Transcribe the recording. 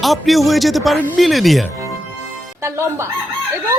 আপনিও হয়ে যেতে পারেন মিলেনিয়ার। তার লম্বা এবং।